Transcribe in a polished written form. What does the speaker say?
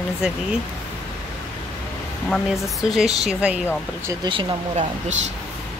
Ali. Uma mesa sugestiva aí, ó, pro Dia dos Namorados.